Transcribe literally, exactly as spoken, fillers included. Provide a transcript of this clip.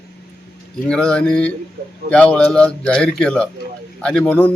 इंग्रजांनी त्यावेळेला जाहीर केलं आणि म्हणून.